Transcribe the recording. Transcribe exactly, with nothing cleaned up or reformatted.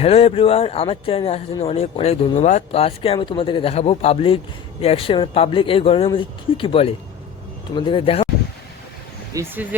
Hello everyone, আমার চ্যানেলে আসার জন্য অনেক অনেক ধন্যবাদ। তো আজকে আমি তোমাদেরকে দেখাবো পাবলিক রিয়াকশন, মানে পাবলিক এই গরমের মধ্যে কী কী বলে তোমাদেরকে দেখা। This is.